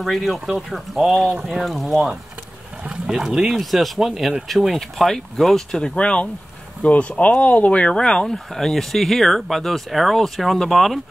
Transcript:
Radio filter all in one. It leaves this one in a 2-inch pipe, goes to the ground, goes all the way around, and you see here by those arrows here on the bottom,